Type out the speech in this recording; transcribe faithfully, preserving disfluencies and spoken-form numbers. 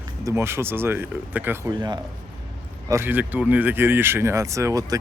Думав, що це за така хуйня? Архітектурні такі рішення. А це от.